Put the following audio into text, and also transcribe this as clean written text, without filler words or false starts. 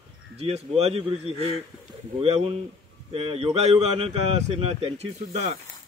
GS Buaji गुरुजी हे गोव्याहून योगायोगानं का असे ना त्यांचीसुद्धा.